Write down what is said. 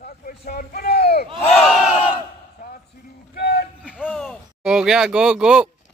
हो गया, गो गो।